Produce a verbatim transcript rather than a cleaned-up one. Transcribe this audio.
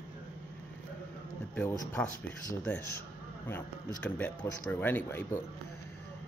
The bill was passed because of this. Well, it's going to be pushed through anyway, but.